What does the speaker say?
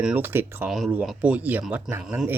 ลูกศิษย์ของหลวงปู่เอี่ยมวัดหนังนั่นเอง